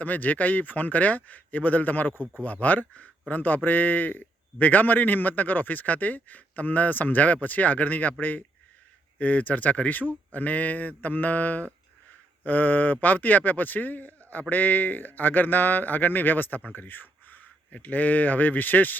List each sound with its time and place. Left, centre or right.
0.0 s a man's voice: left
16.7 s a sound: left
17.8 s a man's voice: left